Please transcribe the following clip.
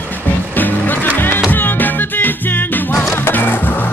But the man sure got to be genuine.